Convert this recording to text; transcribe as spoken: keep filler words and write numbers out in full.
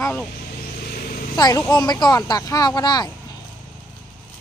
ข้าวลูก ใส่ลูกอมไปก่อนตักข้าวก็ได้